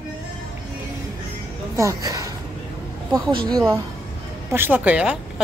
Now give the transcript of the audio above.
Так, похоже дело, пошла-ка я.